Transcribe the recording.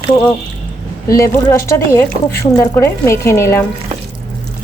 তো লেবুর রসটা দিয়ে খুব সুন্দর করে মেখে নিলাম।